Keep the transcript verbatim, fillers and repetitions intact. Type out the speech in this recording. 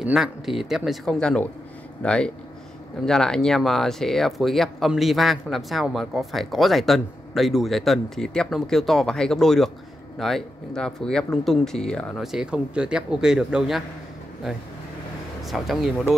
Nặng thì tép nó sẽ không ra nổi. Đấy, thành ra là anh em sẽ phối ghép âm ly vang làm sao mà có phải có giải tần, đầy đủ giải tần thì tép nó mới kêu to và hay gấp đôi được. Đấy, chúng ta phối ghép lung tung thì nó sẽ không chơi tép ok được đâu nhá. Đây, sáu trăm nghìn một đôi.